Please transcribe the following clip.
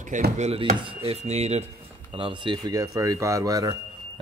Capabilities if needed, and obviously if we get very bad weather,